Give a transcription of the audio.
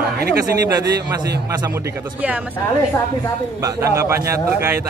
Ini kesini berarti masih masa mudik atau seperti apa? Iya, masa mudik. Mbak, tanggapannya terkait